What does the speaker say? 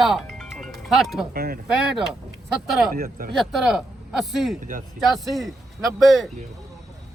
60, 65, 70, 75, 80, 85, 90.